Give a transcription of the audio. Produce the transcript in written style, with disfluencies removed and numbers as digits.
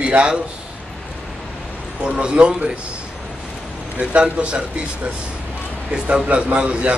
Inspirados por los nombres de tantos artistas que están plasmados ya.